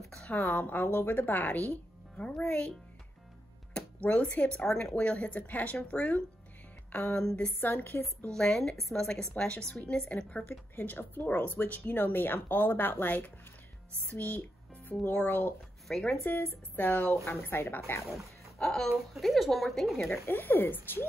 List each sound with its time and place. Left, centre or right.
0.5 s a woman's voice: left
2.1 s speech: centre
3.7 s speech: centre
6.9 s a sound: left
7.2 s speech: centre
7.6 s a woman's voice: left
8.4 s speech: centre
10.8 s a woman's voice: left
15.9 s speech: centre
16.3 s a woman's voice: left
17.1 s a woman's voice: left
18.1 s speech: centre
20.1 s a woman's voice: left